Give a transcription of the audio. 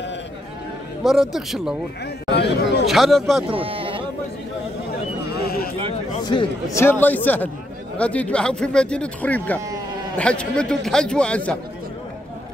ما ردكش الله. شحال ال patron؟ سير الله يسهل. غادي يذبحوا في مدينة خريبكة الحاج حمد والحاج وعزة.